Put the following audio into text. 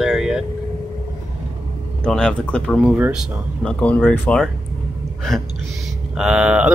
There yet. Don't have the clip remover, so I'm not going very far.